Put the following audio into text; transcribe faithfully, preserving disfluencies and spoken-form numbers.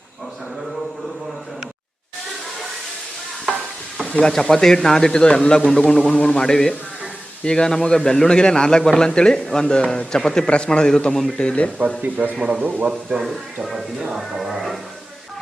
ಈಗ ಚಪಾತಿ ಹಿಟ್ಟು ನಾದಿಟ್ಟಿದ್ದು ಎಲ್ಲ ಗುಂಡು ಗುಂಡು ಗುಂಡು ಗುಂಡು ಮಾಡೀವಿ. ಈಗ ನಮಗೆ ಬೆಲ್ಲುಣಿಗೆಲೆ ನಾದ್ಲಾಕ ಬರಲ್ಲ ಅಂತೇಳಿ ಒಂದು ಚಪಾತಿ ಪ್ರೆಸ್ ಮಾಡೋದು ಇದು ತೊಗೊಂಬಂದ್ಬಿಟ್ಟು ಇಲ್ಲಿ. ಚಪಾತಿ ಪ್ರೆಸ್ ಮಾಡೋದು, ಒತ್ತೆ ಚಪಾತಿನೇ ಆಗ್ತಾವ.